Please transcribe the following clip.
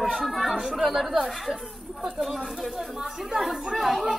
Şuraları da açacağız. Tut bakalım. Şuradan buraya.